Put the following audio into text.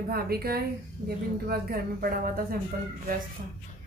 भाभी का है, ये भी इनके पास घर में पड़ा हुआ था, सिंपल ड्रेस था।